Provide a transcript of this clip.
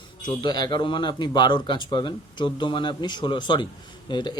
14 11 মানে আপনি 12-র কাঁচ পাবেন, 14 মানে আপনি 16, সরি এটা।